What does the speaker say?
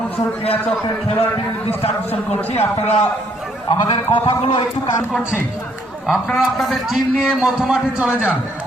ক্রীড়া চক্রের খেলোয়াড়দের দৃষ্টি আকর্ষণ করছি। আপনারা আমাদের কথাগুলো একটু কান করছি, আপনারা আপনাদের টিম নিয়ে মধ্যমাঠে চলে যান।